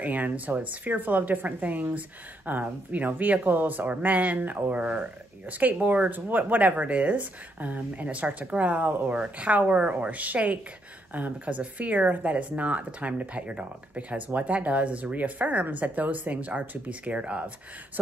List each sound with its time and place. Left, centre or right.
0.0 s a woman's voice: right